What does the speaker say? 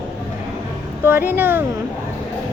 ตัวที่หนึ่ง